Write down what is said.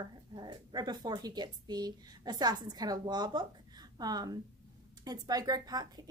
Right before he gets the Assassin's kind of law book. It's by Greg Pak.